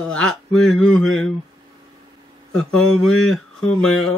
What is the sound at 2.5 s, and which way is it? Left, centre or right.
Speech, centre.